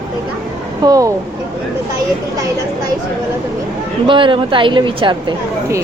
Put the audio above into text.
का? हो. एक मिनिट, ताई येतील, ताईला, ताईशी बोला तुम्ही. बरं, मग ताईला विचारते. ठीक.